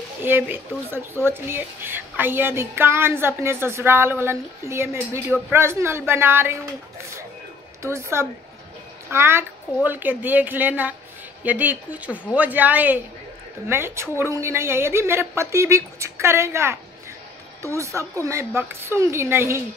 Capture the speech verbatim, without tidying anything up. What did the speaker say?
ये भी तू सब सोच लिए। ये अधिकांश अपने ससुराल वालन के लिए मैं वीडियो पर्सनल बना रही हूँ, तू सब आँख खोल के देख लेना। यदि कुछ हो जाए तो मैं छोड़ूंगी नहीं, यदि मेरे पति भी कुछ करेगा तो तू सबको मैं बख्शूंगी नहीं।